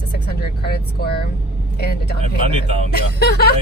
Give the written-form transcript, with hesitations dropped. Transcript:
To 600 credit score and a down payment. And Money down, yeah.